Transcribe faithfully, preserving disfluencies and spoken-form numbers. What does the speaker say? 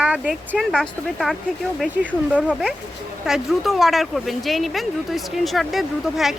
দেখছেন বাস্তবে তার থেকেও বেশি সুন্দর হবে, তাই দ্রুত অর্ডার করবেন। যেই নেবেন দ্রুত স্ক্রিনশট দিয়ে দ্রুত ভাইয়াকে।